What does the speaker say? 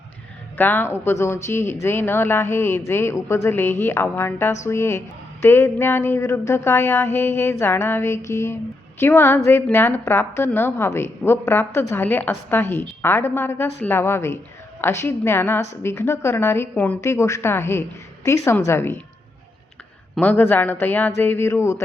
का उपजोची जे न लाहे, जे उपजलेही आव्हाटांसु ये, ते ज्ञानी विरुद्ध काय आहे हे जाणावे की. किंवा जे ज्ञान प्राप्त न व्हावे व प्राप्त झाले असताही आडमार्गास लावावे अशी ज्ञानास विघ्न करणारी कोणती गोष्ट आहे ती समजावी. मग जाणतया जे विरू.